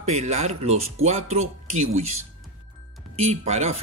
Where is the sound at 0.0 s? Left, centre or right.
Centre.